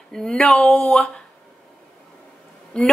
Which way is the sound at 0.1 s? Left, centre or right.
Centre.